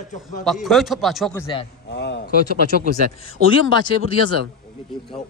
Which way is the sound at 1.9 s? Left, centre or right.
Left.